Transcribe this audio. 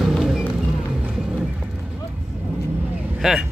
Heh.